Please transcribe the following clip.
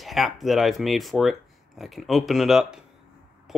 Tap that I've made for it. I can open it up, pour.